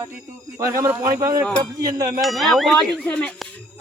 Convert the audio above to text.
પણ અમારે પાણી પાણી ટપજી અંદર અમારે મેં પહોંચી છે મેં.